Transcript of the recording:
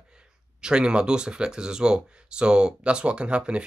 training my dorsiflexors as well. So that's what can happen if